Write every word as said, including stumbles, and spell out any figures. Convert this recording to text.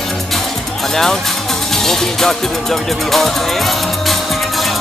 Announced will be inducted in the W W E Hall of Fame.